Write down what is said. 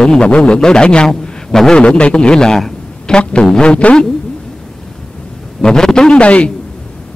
Và vô lượng đối đãi nhau. Và vô lượng đây có nghĩa là thoát từ vô tướng. Và vô tướng đây.